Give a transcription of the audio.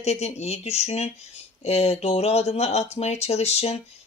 Edin, iyi düşünün, doğru adımlar atmaya çalışın.